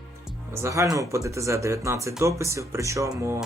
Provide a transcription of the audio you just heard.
В загальному по ДТЗ 19 дописів, причому